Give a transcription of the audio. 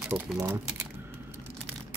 Pokemon.